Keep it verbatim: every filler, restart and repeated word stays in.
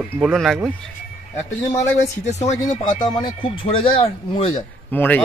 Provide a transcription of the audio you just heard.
বলুন একবার। একটা জিনিস মনে রাখবেন, শীতের সময় কিন্তু পাতা মানে খুব ঝরে যায় আর মরে যায়। মরে।